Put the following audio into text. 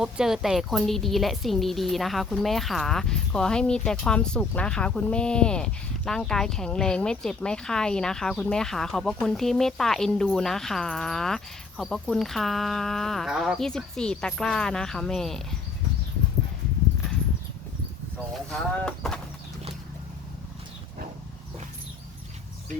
บเจอแต่คนดีๆ และสิ่งดีๆนะคะ คุณแม่ขาขอให้มีแต่ความสุขนะคะ คุณแม่ ร่างกายแข็งแรงไม่เจ็บไม่ไข้นะคะ คุณแม่ขาขอบพระคุณที่เมตตาเอ็นดูนะคะ ขอบพระคุณค่ะ ครับ 24 ตะกร้านะคะแม่ สองครับ